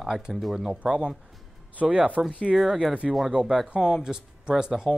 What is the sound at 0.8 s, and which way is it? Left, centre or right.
Speech, right.